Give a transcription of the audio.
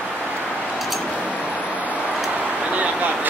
Ini yang.